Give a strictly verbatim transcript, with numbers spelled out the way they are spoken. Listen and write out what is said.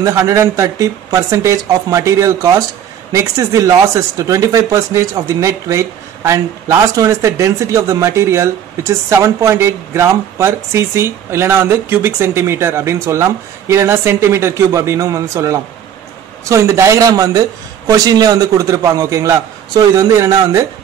வந்து hundred and thirty percentage of material cost. Next is the losses, twenty five percentage of the net weight, and last one is the density of the material, which is seven point eight gram per cc, இல்லைனா வந்து cubic centimetre அப்படின்னு சொல்லலாம், இல்லைனா centimetre cube அப்படின்னு வந்து சொல்லலாம். So இந்த diagram வந்து கொஷின்லேயே வந்து கொடுத்துருப்பாங்க, ஓகேங்களா? ஸோ இது வந்து என்னன்னா வந்து.